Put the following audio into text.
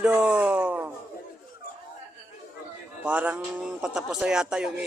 Parang patapos na yata yung